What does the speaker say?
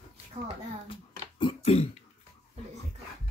It's called, what is it called?